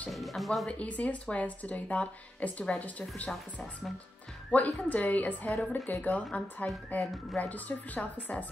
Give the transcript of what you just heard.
And one of the easiest ways to do that is to register for self-assessment. What you can do is head over to Google and type in register for self-assessment.